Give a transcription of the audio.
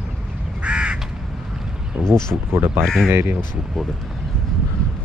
वो food court है, parking area वो फूड कोर्ट है।